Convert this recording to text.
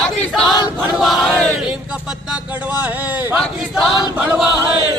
पाकिस्तान भड़वा है। नीम का पत्ता कड़वा है। पाकिस्तान भड़वा है।